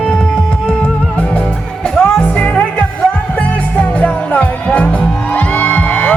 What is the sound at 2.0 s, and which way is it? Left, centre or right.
Music, left.